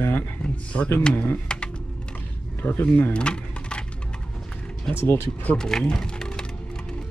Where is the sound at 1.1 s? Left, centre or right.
Left.